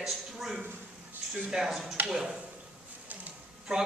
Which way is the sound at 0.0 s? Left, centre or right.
Centre.